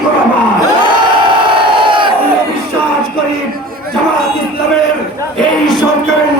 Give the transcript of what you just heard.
আমরা বিশ্বাস করি জামাত ইসলামের এই সরকারের।